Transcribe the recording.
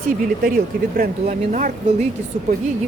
Ці білі тарілки від бренду Ламінарк, великі, супові, їх